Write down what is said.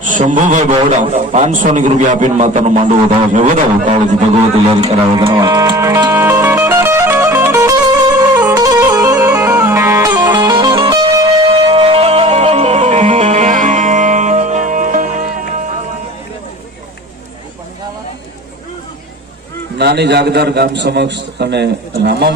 શંભુભાઈ બોવડા 500 રૂપિયા આપીને માતાનું માંડું વધાવે છે. વધાવો તાળીથી, ભગવતી લહેર કરાવે. ધન્યવાદ. નાની જાગદાર ગામ સમક્ષ અને રામા.